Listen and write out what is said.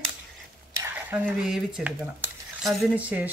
അങ്ങ് വേവിച്ചെടുക്കണം. അതിനുശേഷം.